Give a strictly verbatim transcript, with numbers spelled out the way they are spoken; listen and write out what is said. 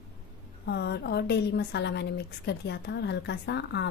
और और डेली मसाला मैंने मिक्स कर दिया था और हल्का सा आम।